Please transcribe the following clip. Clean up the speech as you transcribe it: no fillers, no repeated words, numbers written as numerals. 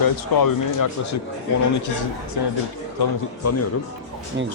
Selçuk abimi yaklaşık 10-12 senedir tanıyorum. Ne.